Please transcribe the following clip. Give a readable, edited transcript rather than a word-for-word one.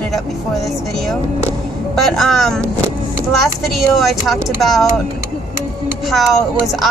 It up before this video, but the last video I talked about how it was